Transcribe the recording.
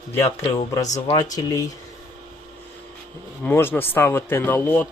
Для преобразователей. Можна ставити на лот.